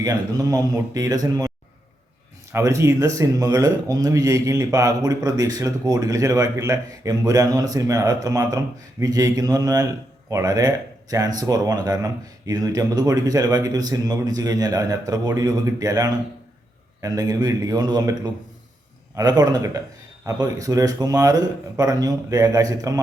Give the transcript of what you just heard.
ഇതൊന്നും മമ്മൂട്ടിയുടെ സിനിമ, അവർ ചെയ്യുന്ന സിനിമകൾ ഒന്നും വിജയിക്കുന്നില്ല. ഇപ്പോൾ ആകെ കൂടി പ്രതീക്ഷകൾ കോടികൾ ചിലവാക്കിയിട്ടുള്ള എമ്പുരാൻ എന്ന് പറഞ്ഞ സിനിമയാണ്. അത് അത്രമാത്രം വിജയിക്കുന്നു പറഞ്ഞാൽ വളരെ ചാൻസ് കുറവാണ്. കാരണം 250 കോടിക്ക് ചിലവാക്കിയിട്ടൊരു സിനിമ പിടിച്ചു കഴിഞ്ഞാൽ അതിന് എത്ര കോടി രൂപ കിട്ടിയാലാണ് എന്തെങ്കിലും വീട്ടിലേക്ക് കൊണ്ടുപോകാൻ പറ്റുള്ളൂ. അതൊക്കെ അവിടെ നിൽക്കട്ടെ. അപ്പോൾ സുരേഷ് കുമാർ പറഞ്ഞു രേഖാചിത്രം.